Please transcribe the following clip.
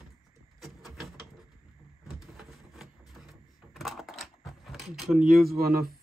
You can use one of